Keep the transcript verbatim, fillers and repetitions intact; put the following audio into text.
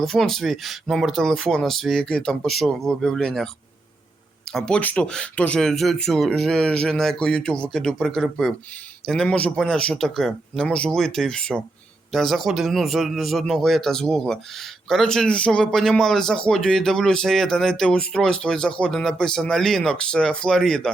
Телефон свій, номер телефона свій, який там пішов в об'явленнях. А почту теж цю, цю ж, ж, на яку YouTube викидаю, прикріпив. І не можу поняти, що таке. Не можу вийти, і все. Я заходив, ну, з, з одного это, з Гугла. Коротше, щоб ви понімали, заходжу і дивлюся, это, знайти устройство, і заходить, написано Linux е, Флорида.